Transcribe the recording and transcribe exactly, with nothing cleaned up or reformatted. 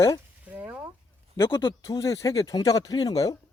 그래요? 내 것도 두세, 세 개 종자가 틀리는가요?